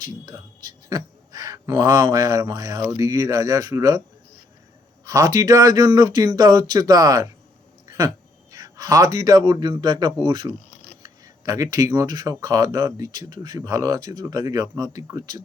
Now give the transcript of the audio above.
চিন্তা হচ্ছে। মহামায়ার মায়া। ওদিকে রাজা সুরথ হাতিটার জন্য চিন্তা হচ্ছে তার। হাতিটা পর্যন্ত একটা পশু, তাকে ঠিক মতো সব খাওয়া দাওয়া দিচ্ছে তো, সে ভালো আছে তো, তাকে যত্নাতিক করছে।